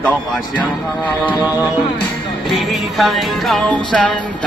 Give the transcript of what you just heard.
稻花香，劈开高山。